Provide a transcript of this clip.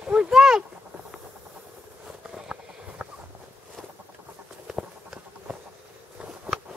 اردک.